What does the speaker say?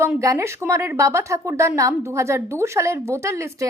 এবং জ্ঞানেশ কুমারের বাবা ঠাকুরদার নাম 2002 সালের ভোটার লিস্টে।